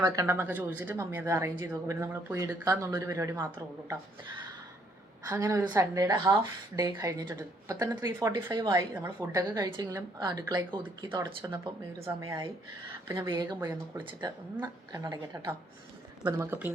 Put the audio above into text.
വെക്കണ്ടെന്നൊക്കെ ചോദിച്ചിട്ട് മമ്മി അത് അറേഞ്ച് ചെയ്ത് നോക്കും. പിന്നെ നമ്മൾ പോയി എടുക്കുക എന്നുള്ളൊരു പരിപാടി മാത്രമേ ഉള്ളൂ കേട്ടോ. അങ്ങനെ ഒരു സൺഡേയുടെ ഹാഫ് ഡേ കഴിഞ്ഞിട്ടുണ്ട്. ഇപ്പം തന്നെ 3:45 ആയി. നമ്മൾ ഫുഡൊക്കെ കഴിച്ചെങ്കിലും അടുക്കളയൊക്കെ ഒതുക്കി തുടച്ച് വന്നപ്പം ഈ ഒരു സമയമായി. അപ്പം ഞാൻ വേഗം പോയി ഒന്ന് കുളിച്ചിട്ട് ഒന്ന് കണ്ണടക്കട്ടെ കേട്ടോ. അപ്പം നമുക്ക് പിന്നെ.